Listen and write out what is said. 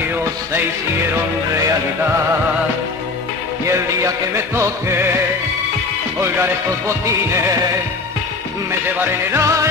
Se hicieron realidad. Y el día que me toque colgar estos botines, me llevaré en el